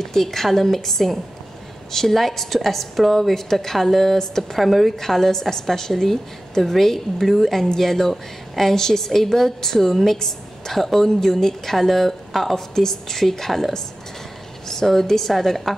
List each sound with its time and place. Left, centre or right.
0.0 s a woman's voice: centre
4.6 s speech: centre
5.0 s a woman's voice: centre